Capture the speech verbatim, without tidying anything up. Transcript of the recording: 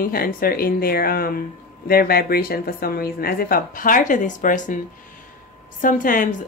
Cancer in their um their vibration for some reason, as if a part of this person sometimes.